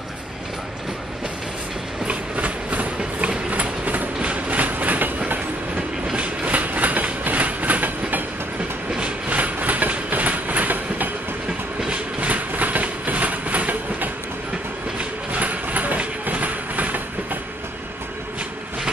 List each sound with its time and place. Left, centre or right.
2.0 s train: right
6.0 s train: right